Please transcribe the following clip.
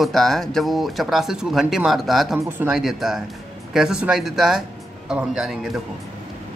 होता है, जब वो चपरासी उसको घंटे मारता है तो हमको सुनाई देता है। कैसे सुनाई देता है अब हम जानेंगे। देखो।